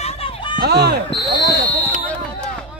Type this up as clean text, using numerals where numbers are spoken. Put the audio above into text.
Ay, vamos.